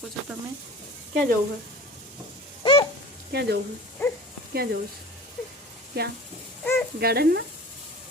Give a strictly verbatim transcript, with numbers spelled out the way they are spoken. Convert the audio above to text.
છો તમે. ક્યાં જવું હોય? ક્યાં જવું હોય? ક્યાં જવું છે? ક્યાં? ગાર્ડનમાં?